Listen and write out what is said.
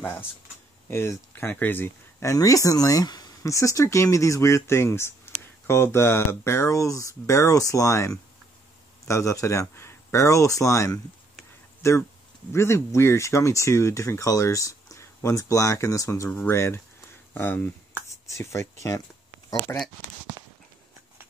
Mask. It is kind of crazy. And recently, my sister gave me these weird things called Barrel Slime. That was upside down. Barrel Slime. They're really weird. She got me two different colors. One's black and this one's red. Let's see if I can't open it.